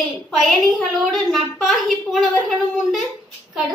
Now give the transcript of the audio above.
பயணிகளோடு நட்பாகி போனவர்களும் உண்டு.